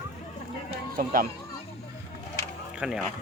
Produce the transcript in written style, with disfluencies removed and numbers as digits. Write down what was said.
ส้มตำ ข้าวเหนียว